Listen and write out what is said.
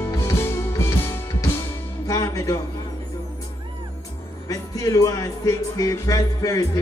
Calm me down. Me still want to sing for prosperity.